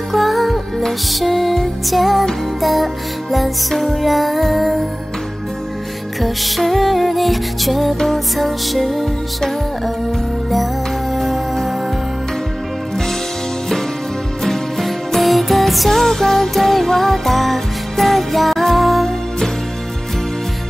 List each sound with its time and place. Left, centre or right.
0.1 s music: centre
6.2 s music: centre
11.1 s music: centre
14.4 s music: centre